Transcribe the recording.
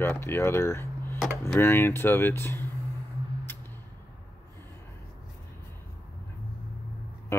Got the other variants of it.